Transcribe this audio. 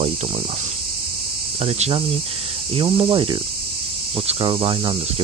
がいいと思います。あれ、ちなみに、イオンモバイルを使う場合なんですけ